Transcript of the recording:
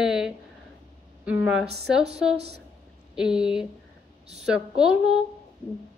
De macizos y círculo.